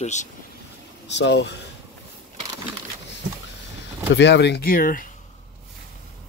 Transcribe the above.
So if you have it in gear,